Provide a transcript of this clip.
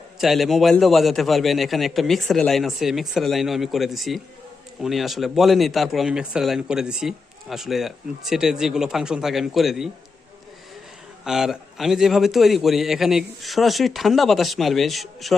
চাইলে মোবাইল দিয়েও বাজাতে পারবেন। এখানে একটা মিক্সারের লাইন আছে, মিক্সারের লাইনও আমি করে দিছি। উনি আসলে বলেনি, তারপর আমি মিক্সারের লাইন করে দিছি। আসলে সেটে যেগুলো ফাংশন থাকে আমি করে দিই। আর আমি যেভাবে তৈরি করি, এখানে সরাসরি ঠান্ডা বাতাস মারবে।